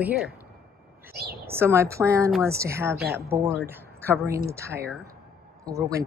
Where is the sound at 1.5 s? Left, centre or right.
Centre.